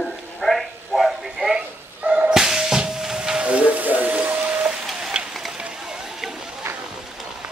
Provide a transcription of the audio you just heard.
Ready? Watch the gate. A red.